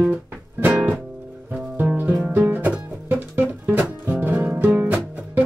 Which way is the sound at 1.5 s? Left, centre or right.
Right.